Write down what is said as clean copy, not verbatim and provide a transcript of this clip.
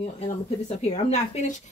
And I'm gonna put this up here. I'm not finished.